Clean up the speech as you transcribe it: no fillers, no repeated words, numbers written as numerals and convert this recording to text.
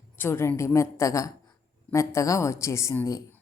చూడండి, మెత్తగా మెత్తగా వచ్చేసింది.